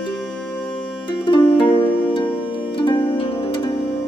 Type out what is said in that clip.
(no speech)